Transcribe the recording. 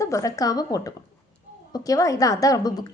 மறக்காமல் போட்டுக்கணும். ஓகேவா? அதான் ரொம்ப முக்கியம்.